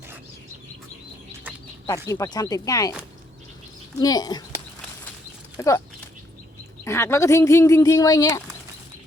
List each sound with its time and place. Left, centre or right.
2.0 s speech: centre
4.0 s speech: centre
5.5 s speech: centre
6.8 s speech: centre